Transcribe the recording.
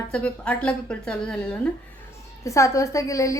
8ला paper चालू झालेला ना, तर 7 वाजता गेलेली.